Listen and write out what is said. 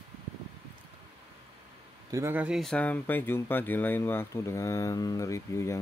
Terima kasih, sampai jumpa di lain waktu dengan review yang